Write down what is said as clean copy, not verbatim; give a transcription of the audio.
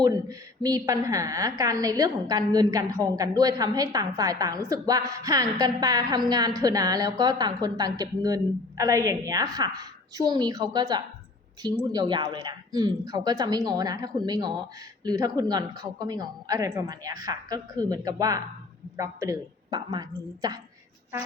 คุณมีปัญหาการในเรื่องของการเงินการทองกันด้วยทำให้ต่างฝ่ายต่างรู้สึกว่าห่างกันไปทำงานเถอะนะแล้วก็ต่างคนต่างเก็บเงินอะไรอย่างเงี้ยค่ะ ช่วงนี้เขาก็จะ ทิ้งคุณยาวๆเลยนะเขาก็จะไม่ง้อนะ ถ้าคุณไม่ง้อ หรือถ้าคุณงอนเขาก็ไม่ง้ออะไรประมาณเนี้ยค่ะ ก็คือเหมือนกับว่าบล็อกไปเลยประมาณนี้จ้ะ